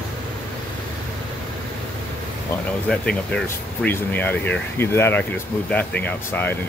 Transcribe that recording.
Oh no, that thing up there is freezing me out of here. Either that or I could just move that thing outside and